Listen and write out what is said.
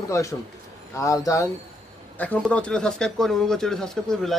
Collection. আর যারা এখন পর্যন্ত চ্যানেল সাবস্ক্রাইব করেন, অনুগ্রহ চ্যানেল সাবস্ক্রাইব করে।